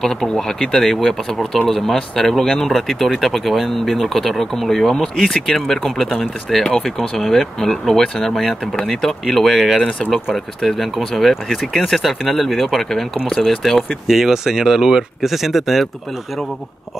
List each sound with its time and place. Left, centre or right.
0.0 s speech: centre
6.6 s speech: centre
14.0 s speech: centre